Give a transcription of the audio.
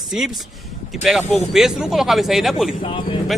Simples, que pega pouco peso. Tu não colocava isso aí, né, Buli?